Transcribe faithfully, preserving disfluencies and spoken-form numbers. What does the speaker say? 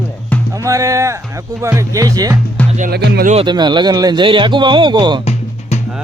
અમારે હકુભા કંઈક કહે છે આજે લગ્નમાં. જુઓ તમે, લગ્ન લઈને જઈ રહ્યા. હકુભા, શું કહો?